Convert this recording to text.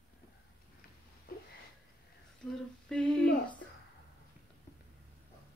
His little face.